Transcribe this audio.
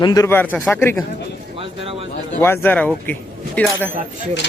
नंदुरबारचा. साक्री का वासदारा? ओके. किती दादा?